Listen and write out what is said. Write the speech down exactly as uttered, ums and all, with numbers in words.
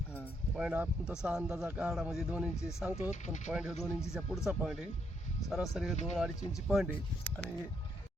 Point आपण तसा अंदाजा काढा म्हणजे दोन इंची सांगतो, पण पॉईंट हे दोन इंचीच्या पुढचा पॉईंट आहे. सरासरी हे दोन अडीच इंची पॉईंट आहे आणि.